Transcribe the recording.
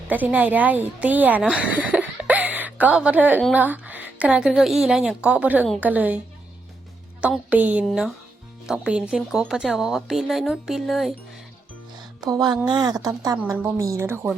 แต่ที่ไหนได้เตี้ยเนาะ เกาะบ่ถึงเนาะ ขนาดขึ้นเก้าอี้แล้วยังเกาะบ่ถึง ก็เลยต้องปีนเนาะ ต้องปีนขึ้นกก ป้าแจ๋วบอกว่าปีนเลยนุช ปีนเลย เพราะว่าง่าก็ต่ำๆ มันบ่มีเนาะทุกคน